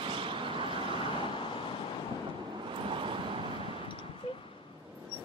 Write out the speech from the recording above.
(no speech)